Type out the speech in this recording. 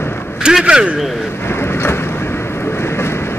Triple roll.